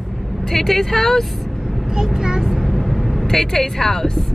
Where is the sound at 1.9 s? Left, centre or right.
Right.